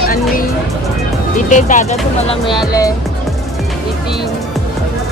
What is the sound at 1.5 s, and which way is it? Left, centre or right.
Speech, centre.